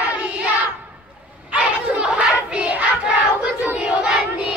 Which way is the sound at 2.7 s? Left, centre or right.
Right.